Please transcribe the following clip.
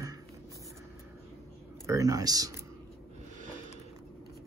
Very nice.